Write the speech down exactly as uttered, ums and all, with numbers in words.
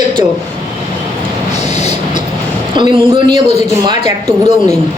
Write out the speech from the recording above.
দেখছো, আমি মুড়ো নিয়ে বসেছি, মাছ এক টুকরোও নেই।